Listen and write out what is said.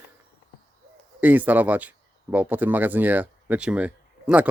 I instalować, bo po tym magazynie lecimy na